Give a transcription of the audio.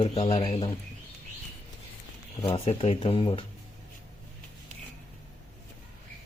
Colour একদম রসে টইটুম্বুর।